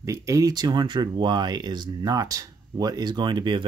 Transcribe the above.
The 8200Y is not what is going to be available.